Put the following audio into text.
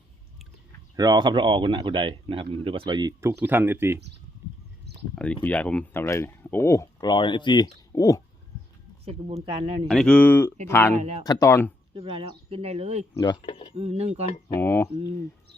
รอครับรอคุณนะคุณใดนะครับหรือว่าสบายดีทุกทุกท่าน FC อันนี้คุณยายผมทำอะไรเนี่ยโอ้รอ FC อู้ เสร็จกระบวนการแล้วนี่ อันนี้คือผ่านขั้นตอน เรียบร้อยแล้วกินได้เลย เดี๋ยว นึ่งก่อน อ๋อ อืม